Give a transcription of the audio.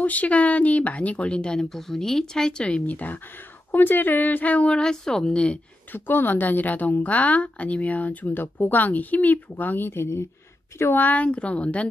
시간이 많이 걸린다는 부분이 차이점입니다. 홈재를 사용을 할 수 없는 두꺼운 원단이라던가 아니면 좀 더 힘이 보강이 되는 필요한 그런 원단.